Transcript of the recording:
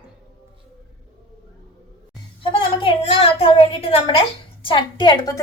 അപ്പൊ നമുക്ക് എണ്ണ ആക്കാൻ വേണ്ടിയിട്ട് നമ്മുടെ ചട്ടി അടുപ്പത്ത്.